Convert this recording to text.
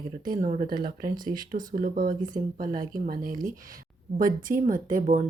ಇರುತ್ತೆ. ನೋಡೋದಲ್ಲ ಫ್ರೆಂಡ್ಸ್, ಇಷ್ಟು ಸುಲಭವಾಗಿ ಸಿಂಪಲ್ಲಾಗಿ ಮನೆಯಲ್ಲಿ ಬಜ್ಜಿ ಮತ್ತು ಬೋಂಡ.